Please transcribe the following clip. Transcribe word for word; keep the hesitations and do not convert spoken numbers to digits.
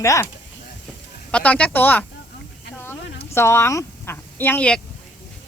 เด้อ ปลาตองจักตัว สองอ่ะอิหยังอีก